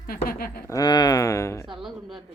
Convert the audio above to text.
చల్లగా ఉండాలి.